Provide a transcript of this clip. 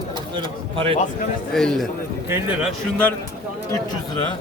Öyle para etmiyor. 50. 50 lira. Şunlar 300 lira.